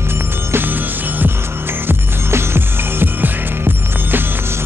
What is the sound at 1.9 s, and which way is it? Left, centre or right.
Music, right.